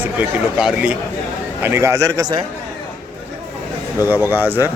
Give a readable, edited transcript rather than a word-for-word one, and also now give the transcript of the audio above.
रुपये किलो कारली. आणि गाजर कसं आहे? बघा बघा गाजर.